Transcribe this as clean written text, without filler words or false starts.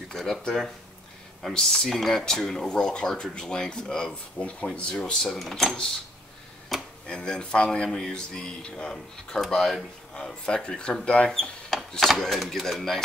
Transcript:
Get that up there. I'm seating that to an overall cartridge length of 1.07 inches. And then finally I'm going to use the carbide factory crimp die just to go ahead and give that a nice